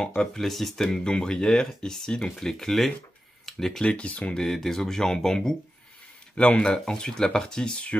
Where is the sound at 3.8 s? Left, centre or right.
Left.